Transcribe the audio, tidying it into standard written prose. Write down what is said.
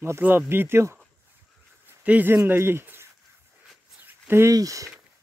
मतलब बित्यो, त्यही जिन्दगी, त्यही।